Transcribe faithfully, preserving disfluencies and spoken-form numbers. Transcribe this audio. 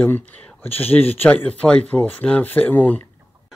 I just need to take the paper off now and fit them on.